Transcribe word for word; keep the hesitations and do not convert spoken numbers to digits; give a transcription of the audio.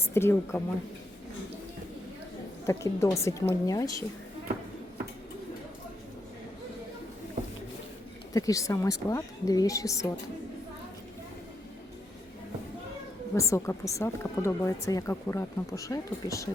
Стрілками. Такі досить моднячі. Такий ж самий склад дві тисячі шістсот. Висока посадка, подобається, як акуратно пошито, підшито.